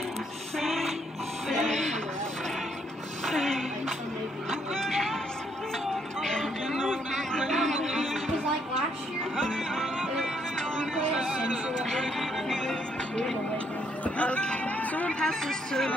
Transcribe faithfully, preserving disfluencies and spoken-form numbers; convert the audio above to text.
Because like last year, we played at Central. Okay. Someone pass this to.